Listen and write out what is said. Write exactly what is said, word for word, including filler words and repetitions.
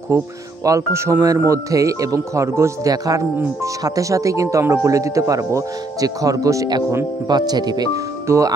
খুব অল্প সময়ের মধ্যেই এবং খরগোশ দেখার সাথে সাথেই কিন্তু আমরা বলে দিতে পারবো যে খরগোশ এখন বাচ্চা দিবে। তো।